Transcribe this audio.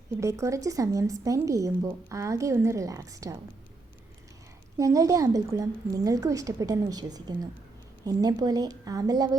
ഇവിടെ കുറച്ച് സമയം സ്പെൻഡ് ചെയ്യുമ്പോൾ ആകെ ഒന്ന് റിലാക്സ്ഡ് ആവും. ഞങ്ങളുടെ ആമ്പൽക്കുളം നിങ്ങൾക്കും ഇഷ്ടപ്പെട്ടെന്ന് വിശ്വസിക്കുന്നു. എന്നെപ്പോലെ ആമ്പൽ.